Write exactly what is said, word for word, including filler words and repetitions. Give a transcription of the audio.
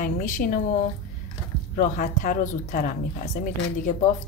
می‌شینه و راحت تر و زودتر هم میپزه. می‌دونید دیگه بافت.